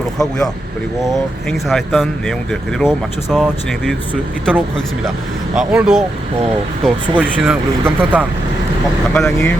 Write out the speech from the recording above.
하고요. 그리고 행사했던 내용들 그대로 맞춰서 진행드릴 수 있도록 하겠습니다. 오늘도 또 수고해주시는 우리 우당탕탕 강과장님.